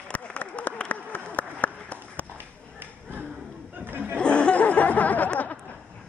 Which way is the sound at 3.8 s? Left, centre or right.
Right.